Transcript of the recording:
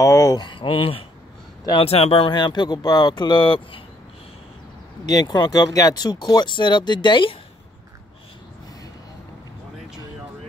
Oh, on downtown Birmingham Pickleball Club. Getting crunk up. Got two courts set up today. One injury already.